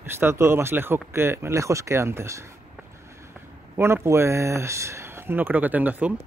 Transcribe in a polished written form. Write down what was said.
Está todo más lejos que antes. Bueno, pues no creo que tenga zoom.